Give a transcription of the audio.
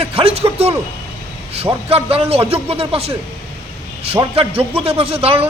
খারিজ করতে হলো। সরকার দাঁড়ালো অযোগ্যদের পাশে, সরকার যোগ্যদের পাশে দাঁড়ালো।